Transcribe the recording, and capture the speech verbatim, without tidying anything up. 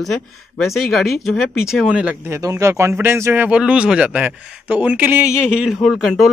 से, वैसे ही गाड़ी जो है पीछे होने लगती है, तो उनका कॉन्फिडेंस जो है वो लूज़ हो जाता है। तो उनके लिए ये hill hold control.